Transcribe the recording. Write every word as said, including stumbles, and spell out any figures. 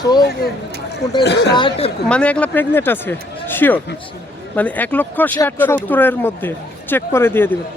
কোনটা ষাট এরকম। মানে একলা প্রেগনেন্ট আছে শিওর, মানে এক লক্ষ ষাট সত্তরের মধ্যে চেক করে দিয়ে দিবেন।